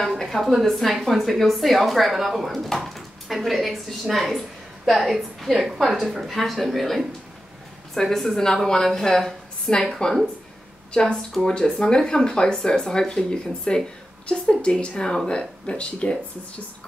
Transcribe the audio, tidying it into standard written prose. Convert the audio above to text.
A couple of the snake ones, but you'll see I'll grab another one and put it next to Shenae's, but it's, you know, quite a different pattern really. So this is another one of her snake ones, just gorgeous. And I'm going to come closer so hopefully you can see just the detail that she gets is just